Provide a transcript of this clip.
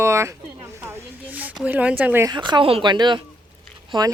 ซื้อน้ำเปล่าเย็นๆมา อุ้ยร้อนจังเลยเข้าห่มก่อนเด้อ ฮ้อน